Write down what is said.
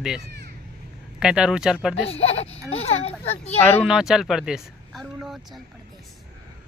प्रदेश। कहीं तो अरुणाचल प्रदेश। अरुणाचल प्रदेश। अरुणाचल प्रदेश।